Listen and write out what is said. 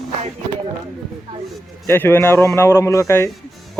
त्याशिवाय नवरा नवरा मुलगा काय.